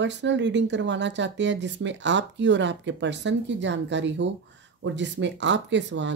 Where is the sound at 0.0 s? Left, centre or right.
Right.